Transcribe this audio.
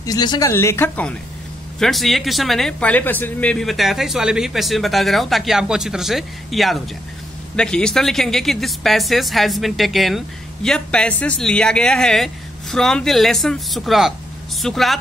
इस लेसन का लेखक कौन है? फ्रेंड्स ये क्वेश्चन मैंने पहले पैसेज में भी बताया था, इस वाले भी पैसेज में बता दे रहा हूं ताकि आपको अच्छी तरह से याद हो जाए। देखिए इस तरह लिखेंगे कि this passage has been taken, यह पैसेज लिया गया है from the lesson Suqrat. Suqrat.